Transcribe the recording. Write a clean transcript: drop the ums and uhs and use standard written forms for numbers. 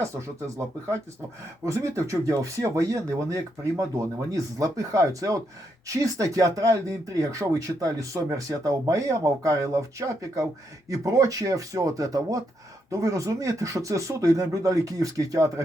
Ясно, що це злопыхательство. Розумієте, в чому діло? Всі воєнні, вони як примадонни, вони злопихають. Це от чисто театральна інтрига. Якщо ви читали Сомерсетов Моэмов, Карелов Чапеков і прочее, все вот это вот, то ви розумієте, що це суто, і наблюдали Київський театр.